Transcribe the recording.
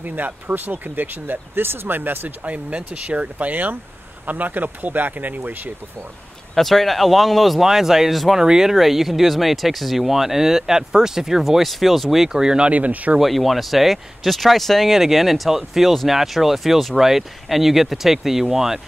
Having that personal conviction that this is my message, I am meant to share it. And if I am, I'm not going to pull back in any way, shape, or form. That's right. Along those lines, I just want to reiterate, you can do as many takes as you want. And at first, if your voice feels weak or you're not even sure what you want to say, just try saying it again until it feels natural, it feels right, and you get the take that you want.